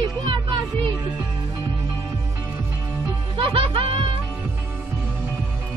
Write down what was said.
Buon baci!